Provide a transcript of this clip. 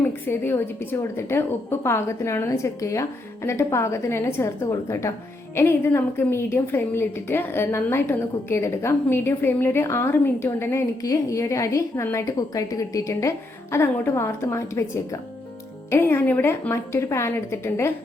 Mix ചെയ്ത് യോജിപ്പിച്ച് കൊടുത്തിട്ട് ഉപ്പ് പാകത്തിനാണെന്ന് ചെക്ക് ചെയ്യുക. എന്നിട്ട് പാകത്തിന് തന്നെ ചേർത്ത് കൊടുക്കുക കേട്ടോ. ഇനി ഇത് നമുക്ക് മീഡിയം ഫ്ലെയിമിലിട്ടിട്ട് നന്നായിട്ടൊന്ന് കുക്ക് ചെയ്തെടുക്കാം. മീഡിയം ഫ്ലെയിമിലൊരു 6 മിനിറ്റ് കൊണ്ട് തന്നെ എനിക്ക് ഈ ഒരു അരി നന്നായിട്ട് കുക്കായിട്ട് കിട്ടിയിട്ടുണ്ട്. അതങ്ങോട്ട് വാർത്ത് മാറ്റി വെച്ചേക്കാം. ഇനി ഞാനിവിടെ മറ്റൊരു പാൻ എടുത്തിട്ടുണ്ട്.